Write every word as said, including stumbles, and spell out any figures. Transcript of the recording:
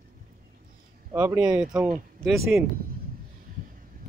अपनी इत्थों देसी।